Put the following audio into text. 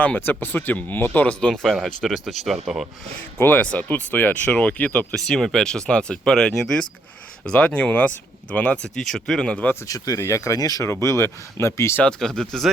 Це, по суті, мотор з Донфенга 404-го. Колеса тут стоять широкі, тобто 7,5-16 передній диск. Задній у нас 12,4 на 24, як раніше робили на 50-ках ДТЗ.